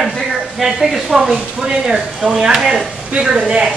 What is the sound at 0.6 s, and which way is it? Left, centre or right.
A woman's voice, centre.